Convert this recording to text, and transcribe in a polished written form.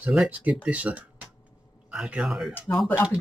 So let's give this a go. No, but I've been.